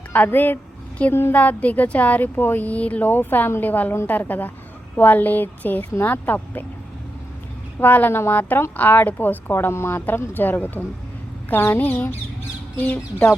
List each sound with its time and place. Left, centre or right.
0.1 s speech: left
2.6 s speech: left
7.8 s speech: left